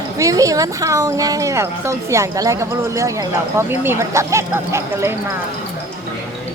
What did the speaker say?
มิมีมันเฮาไงแบบส่งเสียงแต่แรกก็ไม่รู้เรื่องอย่างดอกเพราะมิมีมันก็แก๊กก็แก๊กกันเลยมา